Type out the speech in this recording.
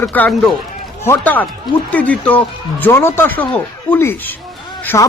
কাণ্ড, হঠাৎ উত্তেজিত জনতা সহ পুলিশ।